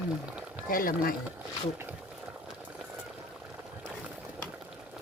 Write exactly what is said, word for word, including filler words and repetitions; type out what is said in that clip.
ใช้ละไมสุก